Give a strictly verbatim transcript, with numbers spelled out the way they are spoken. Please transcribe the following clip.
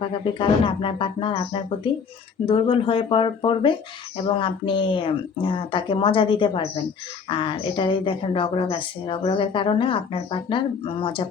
কাঁপাকাঁপির কারণে আপনার পার্টনার আপনার প্রতি দুর্বল হয়ে পড়বে এবং আপনি তাকে মজা দিতে পারবেন। আর এটারই দেখেন রগ রগ আছে, রগ রগের কারণে আপনার পার্টনার মজা।